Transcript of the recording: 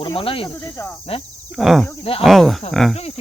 오르막라인. 네? 어. 네, 어. 앞쪽에서.